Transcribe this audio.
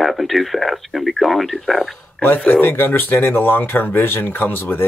Happen too fast. It's going to be gone too fast. Well, I think understanding the long-term vision comes with